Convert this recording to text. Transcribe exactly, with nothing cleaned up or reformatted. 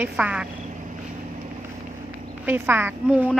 ฝาก ไปฝากหมู่